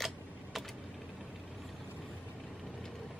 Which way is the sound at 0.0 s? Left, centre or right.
Centre.